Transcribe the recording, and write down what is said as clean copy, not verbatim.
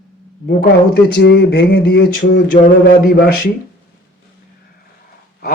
বোকা হতে চেয়ে ভেঙে দিয়েছ জড়বাদী বাঁশি।